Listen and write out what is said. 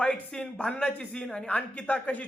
Fight scene, भांडणाची scene आणि अंकिता कशी.